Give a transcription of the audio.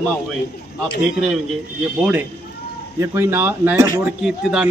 हुए आप देख रहे होंगे, ये बोर्ड है, ये कोई नया बोर्ड की इब्तिदा।